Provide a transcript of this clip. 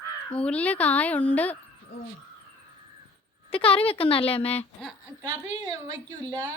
മുകളിൽ കായുണ്ട്. ഇത് കറി വെക്കുന്നല്ലേ അമ്മേ? കറി വയ്ക്കൂല.